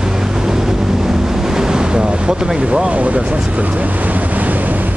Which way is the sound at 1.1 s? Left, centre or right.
Centre.